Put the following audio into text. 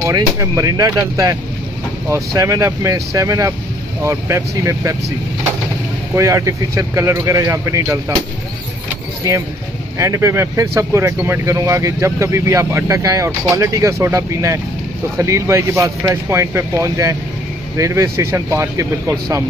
Orange में Mirinda डलता है और 7 अप में 7 अप और पेप्सी में पेप्सी। कोई आर्टिफिशियल कलर वगैरह यहाँ पे नहीं डलता। इसलिए एंड पे मैं फिर सबको रेकमेंड करूँगा कि जब कभी भी आप अटक आएँ और क्वालिटी का सोडा पीना है तो खलील भाई के पास फ्रेश पॉइंट पे पहुँच जाएँ, railway station park के बिल्कुल सामने।